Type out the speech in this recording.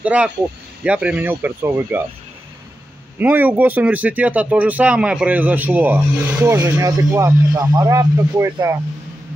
Драку, я применил перцовый газ. Ну и у госуниверситета то же самое произошло. Тоже неадекватный там араб какой-то.